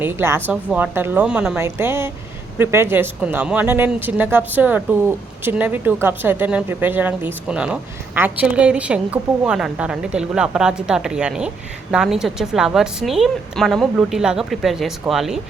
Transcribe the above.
Glass of వాటర్లో మనమైతే prepare చేసుకుందాము. అంటే నేను చిన్న కప్స్ 2, చిన్నవి 2 కప్స్ అయితే నేను ప్రిపేర్ చేయడానికి తీసుకున్నాను. యాక్చువల్గా ఇది శంకు పువ్వు అని అంటారండి తెలుగులో, అపరాజిత ట్రీ అని. దాని నుంచి వచ్చే ఫ్లవర్స్ని మనము బ్లూ టీ లాగా ప్రిపేర్ చేసుకోవాలి.